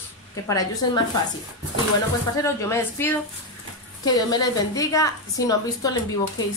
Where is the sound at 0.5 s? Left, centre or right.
Centre.